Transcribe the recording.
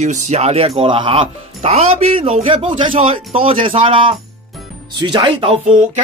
要試下呢一個啦吓，打邊爐嘅煲仔菜，多謝晒啦！薯仔、豆腐、雞。